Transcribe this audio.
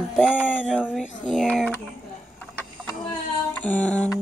Bed over here. And